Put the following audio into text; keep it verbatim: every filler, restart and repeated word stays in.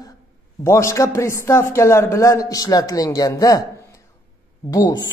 Boshqa pristavkalar bilan ishlatilganda bu.